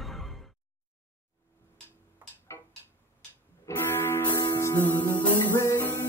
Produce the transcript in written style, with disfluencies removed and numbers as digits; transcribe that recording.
It's not the way.